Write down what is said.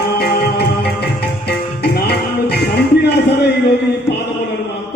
నన్ను చంపినా సరే ఈరోజు ఈ పాదములను.